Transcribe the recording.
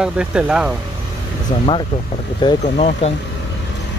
De este lado, de San Marcos, para que ustedes conozcan.